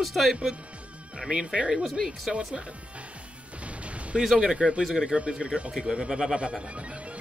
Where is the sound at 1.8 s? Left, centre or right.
Centre.